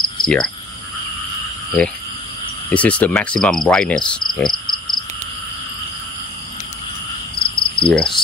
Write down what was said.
Here. Okay. This is the maximum brightness. Okay. Here.